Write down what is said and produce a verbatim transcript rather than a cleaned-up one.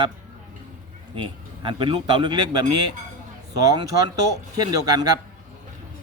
ครับ นี่หั่นเป็นลูกเต๋าเล็กๆแบบนี้ สองช้อนโต๊ะเช่นเดียวกันครับ